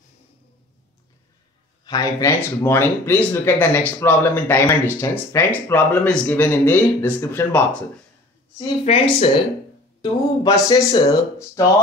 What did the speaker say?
Hi friends, good morning. Please look at the next problem in time and distance. Friends, problem is given in the description box. See friends, two buses start.